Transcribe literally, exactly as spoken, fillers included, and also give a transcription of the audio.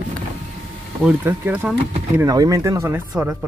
Ahorita, ¿qué horas son? Miren, obviamente no son estas horas.